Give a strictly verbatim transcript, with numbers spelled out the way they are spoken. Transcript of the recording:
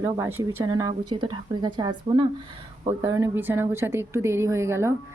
বাসি বিছানা না গুছিয়ে তো ঠাকুরের কাছে আসবো না, ওই কারণে বিছানা গোছাতে একটু দেরি হয়ে গেল।